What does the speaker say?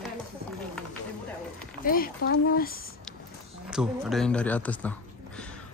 Eh, panas. Tuh, ada yang dari atas tuh.